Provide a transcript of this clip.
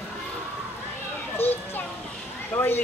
かわいい。